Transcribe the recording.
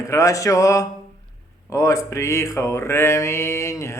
Кращого. Ось приїхав ремінь.